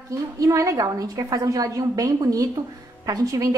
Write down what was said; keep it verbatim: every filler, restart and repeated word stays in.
E não é legal, né? A gente quer fazer um geladinho bem bonito pra gente vender.